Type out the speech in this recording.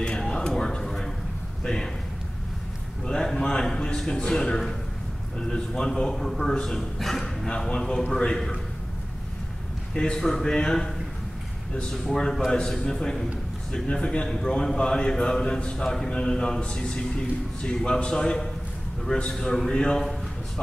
Ban, not a moratorium, ban. With that in mind, please consider that it is one vote per person and not one vote per acre. Case for a ban is supported by a significant and growing body of evidence documented on the CCTC website. The risks are real. As